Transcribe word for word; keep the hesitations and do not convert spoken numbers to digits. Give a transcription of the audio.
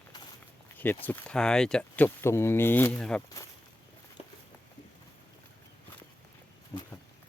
เขตสุดท้ายจะจบตรงนี้นะครับ นะครับ